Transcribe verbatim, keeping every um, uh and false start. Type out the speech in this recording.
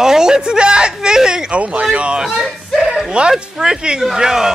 Oh, it's that thing! Oh my gosh. Let's freaking go!